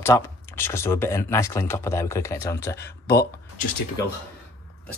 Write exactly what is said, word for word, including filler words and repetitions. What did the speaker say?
Tap, just because there was a bit of nice clean copper there we could have connected onto, but just typical. Let's